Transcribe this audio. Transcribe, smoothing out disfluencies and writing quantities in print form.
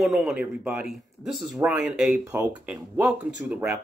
Going on, everybody? This is Ryan A. Polk, and welcome to the Rap.